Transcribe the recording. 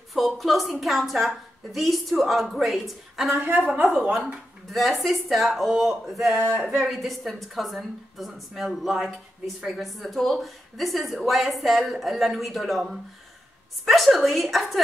For close encounter, these two are great. And I have another one, their sister or their very distant cousin, doesn't smell like these fragrances at all. This is YSL La Nuit de l'Homme. Especially after